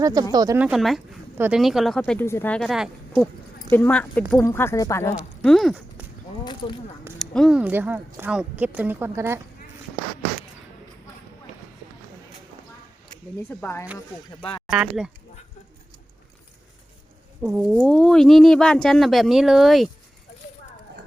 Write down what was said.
เราจะโตตรงนั้นก่อนไหมโตตรงนี้ก่อนแล้วค่อยไปดูสุดท้ายก็ได้ผูกเป็นมะเป็นปุ่มค่ะเลยป่าเลย โอ้ต้นข้างหลัง เดี๋ยวเราเอาเก็บตัวนี้ก่อนก็ได้ เดี๋ยวนี้สบายมาปลูกแถวบ้าน ตัดเลย โอ้ยนี่บ้านฉันนะแบบนี้เลย